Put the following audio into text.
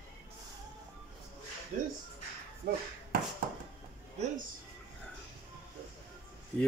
This, look. This.